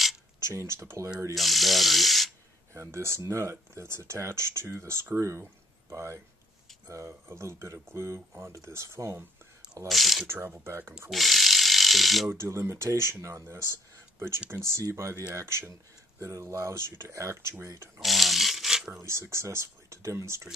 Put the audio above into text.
change the polarity on the battery, and this nut that's attached to the screw by a little bit of glue onto this foam allows it to travel back and forth. There's no delimitation on this, but you can see by the action that it allows you to actuate an arm fairly successfully to demonstrate.